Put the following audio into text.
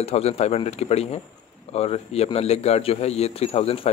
12,500 की पड़ी हैं। और ये अपना लेग गार्ड जो है ये 3,500।